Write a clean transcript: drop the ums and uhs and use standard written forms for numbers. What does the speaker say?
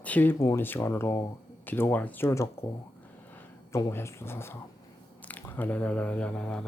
TV 보는 시간으로 기도가 줄어졌고 용서해 주소서.